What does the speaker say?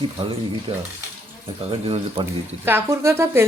কি ভালো এই ঘিটা কাকার জন্য যে পাঠিয়ে দিচ্ছি। কাকুর কথা।